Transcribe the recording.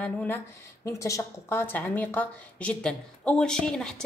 يعانون من تشققات عميقة جدا. أول شيء نحتاج.